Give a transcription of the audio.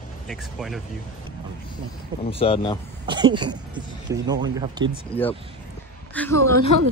Next point of view. I'm sad now. Because you no longer have kids? Yep. I'm alone all the